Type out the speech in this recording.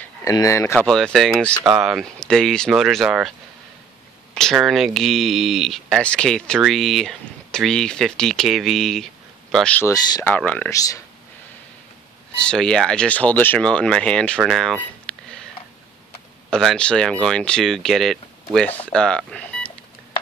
And then a couple other things. These motors are Turnigy SK3 350 kV brushless outrunners. So yeah, I just hold this remote in my hand for now. Eventually I'm going to get it with